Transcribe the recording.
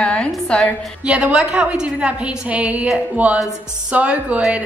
own. So yeah, the workout we did with our PT was so good.